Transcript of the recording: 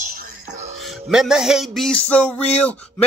Man, the hate be so real. Man.